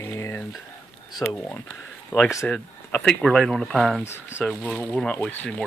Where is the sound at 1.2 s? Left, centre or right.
Left.